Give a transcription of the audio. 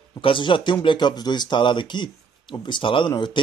No caso, eu já tenho um Black Ops 2 instalado aqui. Instalado não, eu tenho.